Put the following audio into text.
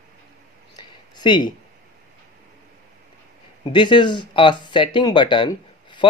See, this is a setting button.